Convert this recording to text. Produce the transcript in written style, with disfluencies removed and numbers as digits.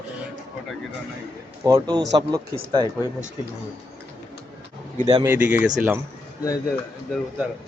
Photo गिराना ही है। Photo सब लोग खींचता है, कोई मुश्किल नहीं है। আমি এইদিকে গেছিলাম। इधर इधर उधर।